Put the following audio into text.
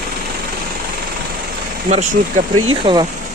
Маршрутка приїхала.